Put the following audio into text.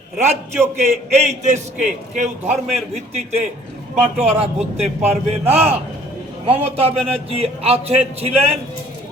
রাজ্যকে, এই দেশকে কেউ ধর্মের ভিত্তিতে বাটোয়ারা করতে পারবে না। মমতা ব্যানার্জি আছে, ছিলেন।